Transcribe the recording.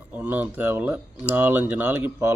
ஒன்றும் தேவையில்ல. 4-5 நாளைக்கு பால்.